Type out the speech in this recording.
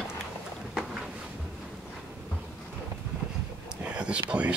Yeah, this place.